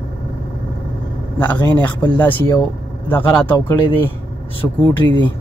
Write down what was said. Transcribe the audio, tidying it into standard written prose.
د هغې نه خپل داسې یو دغه راتاو کړی دی، سکوټري دی.